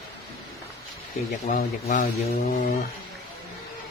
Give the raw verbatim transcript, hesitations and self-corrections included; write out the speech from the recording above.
คืออยากเว้าอยากเว้าอยู่.